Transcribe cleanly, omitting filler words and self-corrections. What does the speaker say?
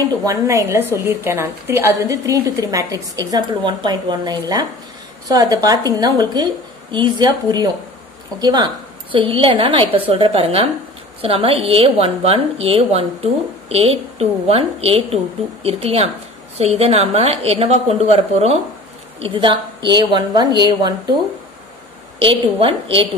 19ல சொல்லியிருக்கேன் நான். த்ரீ அது வந்து 3 into 3 matrix example 1.19ல. So அதை பார்த்தீங்கன்னா உங்களுக்கு ஈஸியாக புரியும், ஓகேவா? ஸோ இல்லைன்னா நான் இப்போ சொல்கிறேன் பாருங்க. ஸோ நம்ம A11, A12, A21, A22 இருக்கு இல்லையா? ஸோ இதை நாம என்னவா கொண்டு வர போகிறோம்? இதுதான் A11, A12, A21, A2.